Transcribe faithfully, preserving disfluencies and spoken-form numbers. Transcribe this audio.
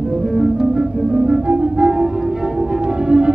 (no speech)